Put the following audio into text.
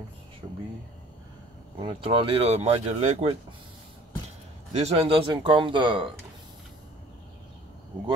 Should be. I'm gonna throw a little of the magic liquid. This one doesn't come the.